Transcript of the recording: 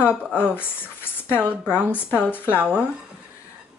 Cup of brown spelt flour.